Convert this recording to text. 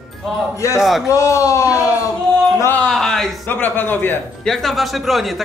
Tak. Jest Tak. łom! Nice! Dobra panowie, jak tam wasze bronie? Tak.